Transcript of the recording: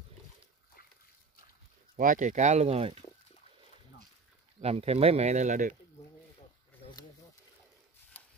Quá trời cá luôn rồi. Làm thêm mấy mẻ nữa là được.